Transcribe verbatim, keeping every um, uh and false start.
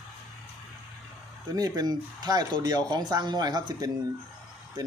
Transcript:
ตัวนี้เป็นท้ายตัวเดียวของสร้างน้อยครับที่เป็น เป็น